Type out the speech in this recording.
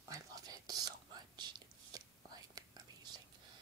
I love it so much. It's like amazing.